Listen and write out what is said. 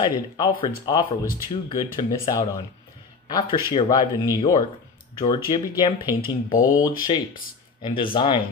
Alfred's offer was too good to miss out on. After she arrived in New York, Georgia began painting bold shapes and designs.